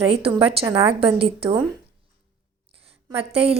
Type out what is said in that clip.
ತುಂಬ ಚೆನ್ನಾಗಿ ಬಂದಿತ್ತು. ಮತ್ತು.